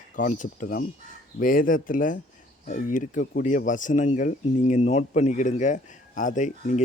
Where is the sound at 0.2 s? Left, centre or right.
Left.